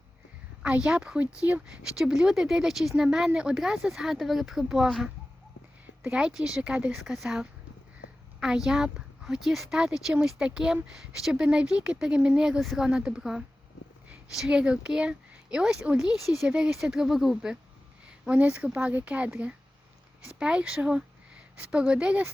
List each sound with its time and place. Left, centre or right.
0.6 s speech: centre
1.9 s speech: centre
6.0 s speech: centre
18.3 s speech: centre